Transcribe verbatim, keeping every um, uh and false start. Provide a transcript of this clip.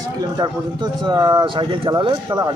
Kilometre পর্যন্ত cycle চালালে তাহলে।